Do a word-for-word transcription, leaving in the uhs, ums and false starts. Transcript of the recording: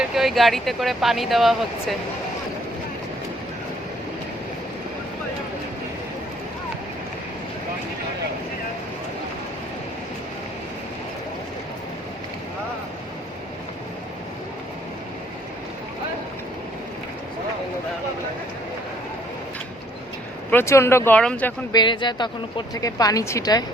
ওই গাড়িতে করে পানি দেওয়া হচ্ছে। প্রচন্ড গরম যখন বেড়ে যায় তখন উপর থেকে পানি ছিটায়।